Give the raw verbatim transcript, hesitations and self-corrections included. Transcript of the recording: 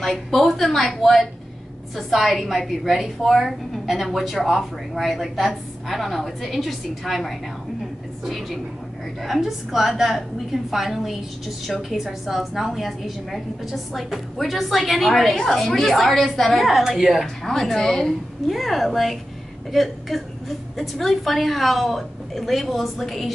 Like both in like what society might be ready for Mm-hmm. and then what you're offering, right? Like that's, I don't know, it's an interesting time right now. Mm-hmm. It's changing every day. I'm just glad that we can finally sh- just showcase ourselves, not only as Asian Americans, but just like, we're just like anybody else. We're Artists, indie just like, artists that are yeah, like, Yeah. talented. You know? Yeah, like, because it's really funny how labels look at Asian